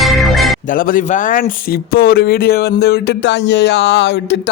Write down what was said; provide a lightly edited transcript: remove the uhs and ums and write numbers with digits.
தளபதி fans இப்போ ஒரு video வந்து விட்டுட்டாங்கய்யா.